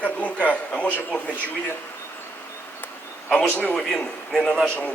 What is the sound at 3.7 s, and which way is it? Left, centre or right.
Speech, centre.